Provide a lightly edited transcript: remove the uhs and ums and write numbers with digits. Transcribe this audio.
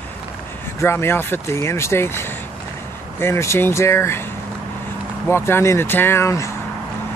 Dropped me off at the interstate interchange there. Walked down into town.